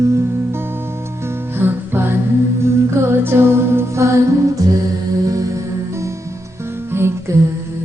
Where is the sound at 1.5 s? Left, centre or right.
Right.